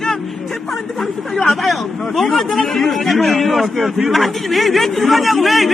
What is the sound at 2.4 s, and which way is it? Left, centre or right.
A man's voice, centre.